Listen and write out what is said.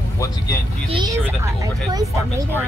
Once again, please ensure that the overhead compartments are